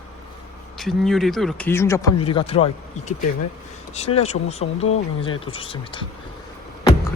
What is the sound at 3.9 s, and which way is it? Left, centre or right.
A man's voice, left.